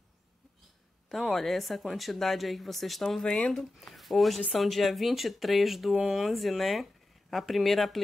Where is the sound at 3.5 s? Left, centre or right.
Centre.